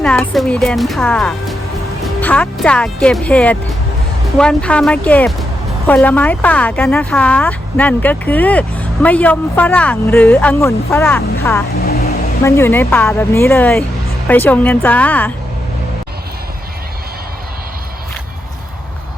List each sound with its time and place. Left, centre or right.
0.0 s speech: centre
11.8 s vehicle: left
12.4 s speech: centre